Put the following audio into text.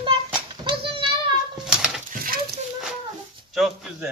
Bak, uzunları aldım. Uzunları aldım. Çok güzel.